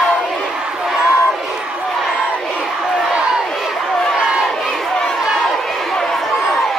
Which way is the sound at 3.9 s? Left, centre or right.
Centre.